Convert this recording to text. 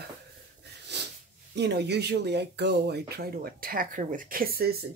You know, usually I try to attack her with kisses and